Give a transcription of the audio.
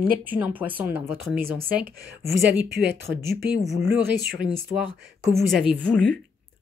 Neptune en poisson dans votre maison 5, vous avez pu être dupé ou vous leurrer sur une histoire que vous avez voulu.